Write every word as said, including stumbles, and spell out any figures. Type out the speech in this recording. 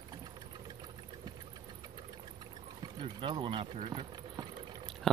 There's another one out there, isn't there?